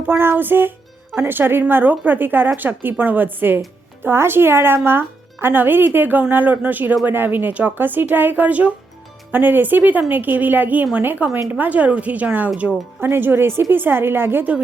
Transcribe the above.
પણ આવશે અને શરીરમાં રોગ પ્રતિકારક શક્તિ પણ વધશે. તો આ શિયાળામાં આ નવી રીતે ઘઉંના લોટનો શીરો બનાવીને ચોક્કસથી ટ્રાય કરજો અને રેસીપી તમને કેવી લાગી એ મને કમેન્ટમાં જરૂરથી જણાવજો. અને જો રેસીપી સારી લાગે તો